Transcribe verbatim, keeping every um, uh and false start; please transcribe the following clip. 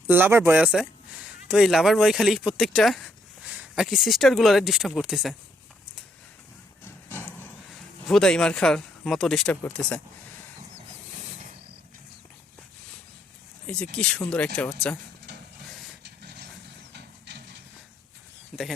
লাভার বয় আছে। তো এই লাভার বয় খালি প্রত্যেকটা আর কি সিস্টারগুলোরে ডিস্টার্ব করতেছে, হুদাই মার্খার মতো ডিস্টার্ব করতেছে। এই যে কি সুন্দর একটা বাচ্চা দেখেন।